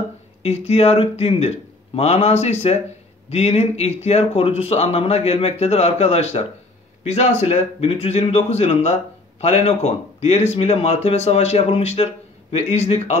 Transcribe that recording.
İhtiyarüddin'dir. Manası ise dinin ihtiyar korucusu anlamına gelmektedir arkadaşlar. Bizans ile 1329 yılında Palenokon, diğer ismiyle Maltepe Savaşı yapılmıştır ve İznik